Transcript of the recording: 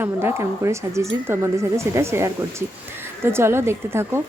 আমরা কেমন করে সাজিয়েছি তোমাদের সাথে সেটা শেয়ার করছি। তো চলো দেখতে থাকো।